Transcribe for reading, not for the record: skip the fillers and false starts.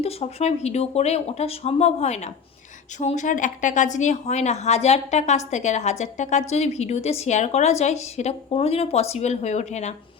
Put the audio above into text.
সবসময় ভিডিও করে ওঠা সম্ভব হয় না। সংসার একটা কাজ নিয়ে হয় না, হাজারটা কাজ থাকে, আর হাজারটা কাজ যদি ভিডিওতে শেয়ার করা যায় সেটা কোনোদিনও পসিবল হয়ে ওঠে না।